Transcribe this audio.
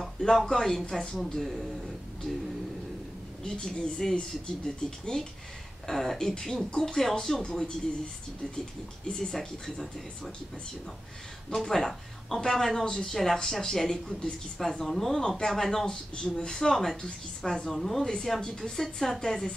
Là encore, il y a une façon d'utiliser ce type de technique, et puis une compréhension pour utiliser ce type de technique. Et c'est ça qui est très intéressant et qui est passionnant. Donc voilà, en permanence, je suis à la recherche et à l'écoute de ce qui se passe dans le monde. En permanence, je me forme à tout ce qui se passe dans le monde. Et c'est un petit peu cette synthèse et